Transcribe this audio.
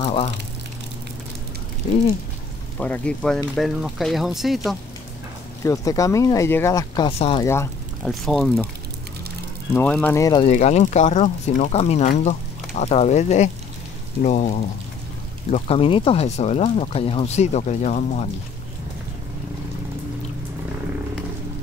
Abajo. Y por aquí pueden ver unos callejoncitos que usted camina y llega a las casas allá al fondo. No hay manera de llegar en carro, sino caminando a través de los caminitos esos, ¿verdad? Los callejoncitos que le llamamos aquí.